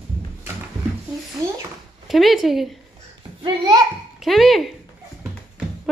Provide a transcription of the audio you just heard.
You see? Come here, Tegan. Come here.